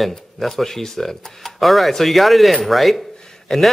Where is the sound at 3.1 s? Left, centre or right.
Centre.